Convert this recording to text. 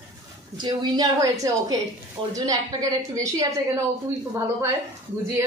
যে উইনার হয়েছে ওকে, ওর জন্য এক প্যাকেট একটু বেশি আছে কেন, ও খুবই ভালো পায় গুজিয়ে।